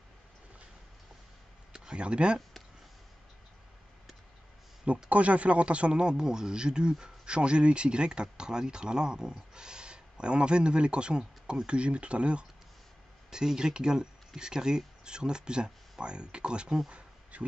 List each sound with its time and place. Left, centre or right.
2.0 s speech: right
5.1 s speech: right
13.3 s speech: centre
16.9 s a sound: right